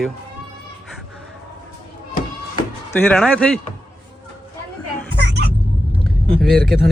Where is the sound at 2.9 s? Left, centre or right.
Centre.